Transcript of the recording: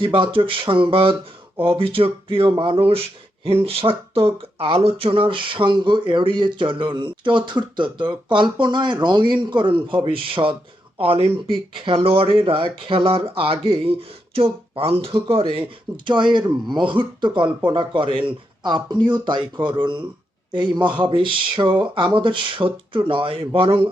নেতিবাচক সংবাদ, অভিযোগপ্রিয় মানুষ, হিংসাত্মক আলোচনার সঙ্গ এড়িয়ে চলুন। চতুর্থত, কল্পনায় রঙিন করুন ভবিষ্যৎ। অলিম্পিক খেলোয়াড়েরা খেলার আগেই চোখ বন্ধ করে জয়ের মুহূর্ত কল্পনা করেন, আপনিও তাই করুন। এই মহাবিশ্ব আমাদের শত্রু নয়, বরং